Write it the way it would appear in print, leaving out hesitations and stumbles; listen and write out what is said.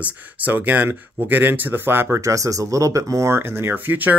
So again, we'll get into the flapper dresses a little bit more in the near future.